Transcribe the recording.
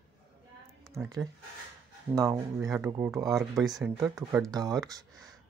Okay, now we have to go to arc by center to cut the arcs.